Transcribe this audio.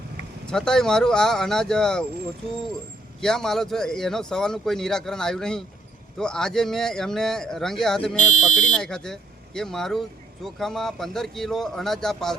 છતાંય મારું આ અનાજ ઓછું કેમ આલો છો એનો સવાલનું કોઈ નિરાકરણ આવ્યું નહીં. તો આજે મેં એમને રંગે હાથે મેં પકડી નાખ્યા છે કે મારું ચોખામાં 15 કિલો અનાજ આ.